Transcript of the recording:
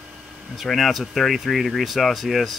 So right now it's at 33 degrees Celsius.